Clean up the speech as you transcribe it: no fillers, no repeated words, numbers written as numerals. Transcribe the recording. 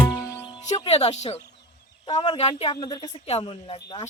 সুপ্রিয় দর্শক, তো আমার গানটি আপনাদের কাছে কেমন লাগলো?